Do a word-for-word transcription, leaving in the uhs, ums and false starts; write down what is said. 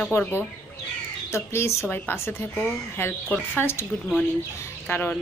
করব। তো প্লিজ সবাই পাশে থেকো, হেল্প করো। First good morning, কারণ।